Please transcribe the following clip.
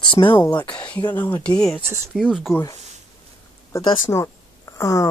Smell, like, you got no idea. It just feels good. But that's not.